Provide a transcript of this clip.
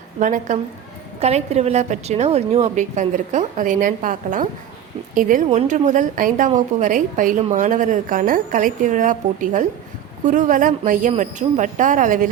வணக்கம். கலை திருவிழா பற்றின ஒரு நியூ அப்டேட் வந்திருக்கு. அது என்னன்னு பார்க்கலாம். இதில் 1 முதல் 5ஆம் வகுப்பு வரை பயிலும் மாணவர்களுக்கான கலை திருவிழா போட்டிகள் குருவள மையம் மற்றும் வட்டார அளவில்.